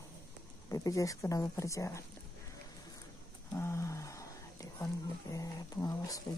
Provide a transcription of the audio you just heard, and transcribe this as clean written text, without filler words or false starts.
BPJS Ketenagakerjaan. Dewan Pengawas.